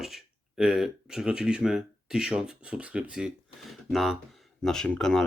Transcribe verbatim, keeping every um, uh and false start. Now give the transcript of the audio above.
Yy, przekroczyliśmy tysiąc subskrypcji na naszym kanale.